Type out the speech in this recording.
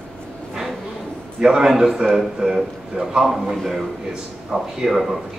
The other end of the apartment window is up here above the